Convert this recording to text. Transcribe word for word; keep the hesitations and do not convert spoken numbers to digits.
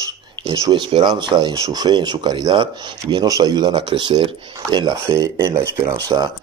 en su esperanza, en su fe, en su caridad, y bien nos ayudan a crecer en la fe, en la esperanza.